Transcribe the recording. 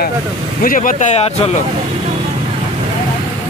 मुझे पता है यार, चलो।